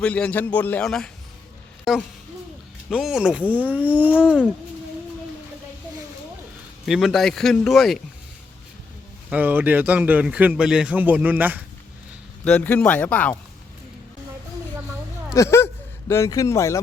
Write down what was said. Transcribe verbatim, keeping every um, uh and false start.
ไปเรียนชั้นบนแล้วนะเอ้า นู่นโอ้โห มีบันไดขึ้นด้วย เออเดี๋ยวต้องเดินขึ้นไปเรียนข้างบนนู่นนะ เดินขึ้นไหวหรือเปล่า ทำไมต้องมีละมั้งด้วย เดินขึ้นไหวแล้ว